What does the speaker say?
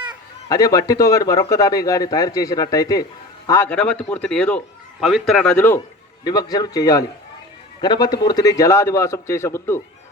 అదే మట్టితో కానీ మరొక దాన్ని కానీ తయారు చేసినట్టయితే ఆ గణపతి మూర్తిని ఏదో పవిత్ర నదిలో నిమజ్జనం చేయాలి. గణపతి మూర్తిని జలాదివాసం చేసే ముందు.